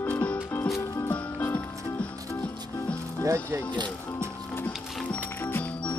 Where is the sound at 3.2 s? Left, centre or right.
Right.